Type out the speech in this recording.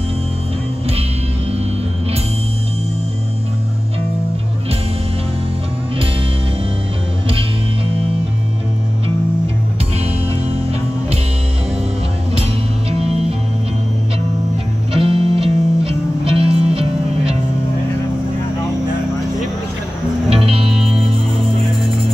(no speech)